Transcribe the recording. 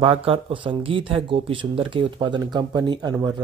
प्रभाकर और संगीत है गोपी सुंदर के। उत्पादन कंपनी अनवर।